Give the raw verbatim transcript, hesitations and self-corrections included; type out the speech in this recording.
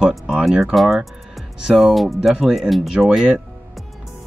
Put on your car. So definitely enjoy it.